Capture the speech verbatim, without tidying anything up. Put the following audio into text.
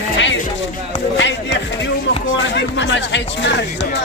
حيد حيد يا أخي، اليوم كورة ديال ما تحيدش من رجلو.